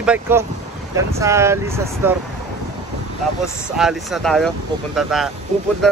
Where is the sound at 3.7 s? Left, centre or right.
Centre.